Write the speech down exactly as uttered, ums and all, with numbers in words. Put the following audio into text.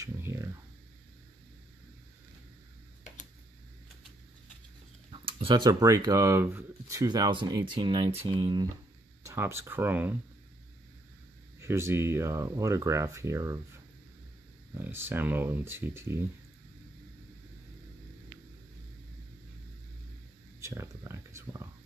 Here. So that's our break of two thousand eighteen nineteen Topps Chrome. Here's the uh, autograph here of uh, Samuel Umtiti. Check out the back as well.